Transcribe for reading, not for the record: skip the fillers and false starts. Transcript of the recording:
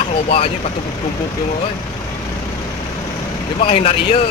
Loba aja patumpuk-tumpuk ieu mah euy. Ieu mah ngahindar ieu.